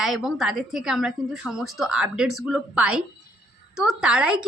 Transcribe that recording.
এবং তাদের থেকে আমরা কিন্তু সমস্ত আপডেটসগুলো পাই। তো তারাই।